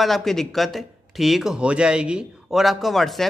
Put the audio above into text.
बाद आपकी दिक्कत ठीक हो जाएगी और आपका व्हाट्सएप।